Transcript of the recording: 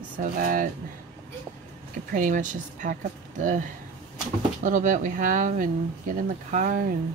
So that I could pretty much just pack up the little bit we have and get in the car and